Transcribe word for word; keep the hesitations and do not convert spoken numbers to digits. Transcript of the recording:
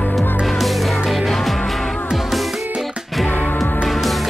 (no speech)